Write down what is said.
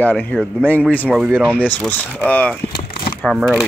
Got in here. The main reason why we bid on this was primarily